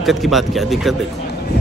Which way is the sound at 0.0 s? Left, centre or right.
Centre.